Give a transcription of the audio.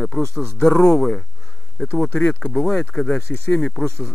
Просто здоровые. Это вот редко бывает, когда все семьи просто